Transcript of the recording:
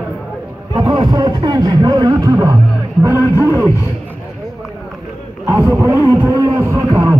Ɔkɔ search engine ɛwɔ YouTube a Bernard GH. Asopɔli yi tó yɛ soccer no.